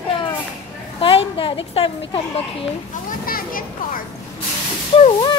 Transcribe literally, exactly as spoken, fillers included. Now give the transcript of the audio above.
Uh, find the next time we come back here. I want that gift card. For what?